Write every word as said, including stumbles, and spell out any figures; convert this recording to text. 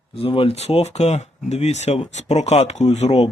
Завальцовка, дивіться, з прокаткою зроблена.